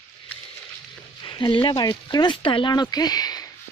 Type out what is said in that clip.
നല്ല വഴുക്കണ സ്ഥലമാണൊക്കെ.